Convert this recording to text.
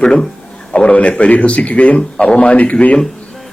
അവർ അവനെ പരിഹസിക്കുകയും അപമാനിക്കുകയും.